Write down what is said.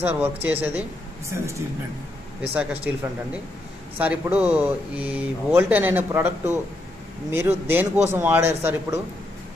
Sir work చేసేది? Visakha steel plant. Visakha steel plant అండి. Sir, ఇప్పుడు ఈ వోల్టెన్ అనే ప్రోడక్టు మీరు దేనికోసం వాడారు సార్ ఇప్పుడు?